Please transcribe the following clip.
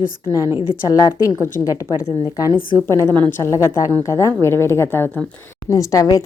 చూసుకున్నాను. ఇది చల్లారితే ఇంకొంచెం గట్టి పడుతుంది. కానీ సూప్ అనేది మనం చల్లగా తాగం కదా, వేడివేడిగా తాగుతాం. నేను స్టవ్ అయితే